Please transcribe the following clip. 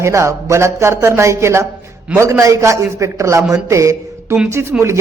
ना, बलात्कार तर नाही केला? मग नायिका इन्स्पेक्टरला म्हणते, तुमचीच मुलगी.